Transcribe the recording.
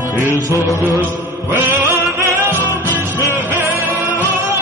Is all good. Well, I never been to hell.